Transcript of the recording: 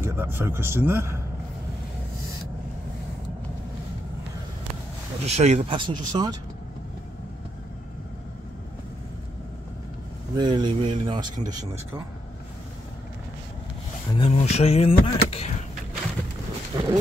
Get that focused in there. I'll just show you the passenger side. Really, really nice condition, this car. And then we'll show you in the back.